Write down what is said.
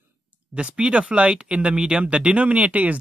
The speed of light in the medium, the denominator is